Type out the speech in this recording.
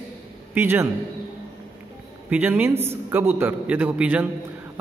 Pigeon, pigeon means कबूतर। ये देखो पिजन।